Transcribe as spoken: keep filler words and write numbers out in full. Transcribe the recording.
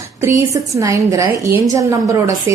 Three six நைன்கிற angel நம்பரோட.